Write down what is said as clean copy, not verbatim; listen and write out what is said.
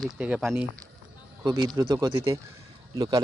দিক থেকে পানি খুবই দ্রুত গতিতে লোকাল।